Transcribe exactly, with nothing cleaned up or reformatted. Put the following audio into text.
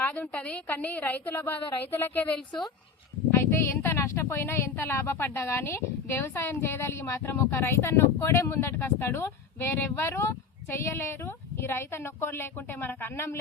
బాధ ఉంటది, కానీ రైతుల బాధ రైతులకే తెలుసు. అయితే ఎంత నష్టపోయినా ఎంత లాభపడ్డా గానీ వ్యవసాయం చేయగలిగి మాత్రం ఒక రైతన్న ఒక్కోడే ముందటికొస్తాడు, వేరెవ్వరూ చెయ్యలేరు. ఈ రైతన్న ఒక్కోడు లేకుంటే మనకు అన్నం.